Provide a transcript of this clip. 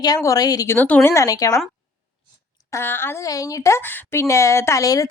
കുറേ ഇരിക്കുന്നു, തുണി നനയ്ക്കണം. അത് കഴിഞ്ഞിട്ട് പിന്നെ തലയിൽ.